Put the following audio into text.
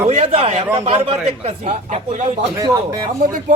হইয়া যায়, আমরা বারবার দেখতাছি। এটা কইলে হইতো না। আমাদের।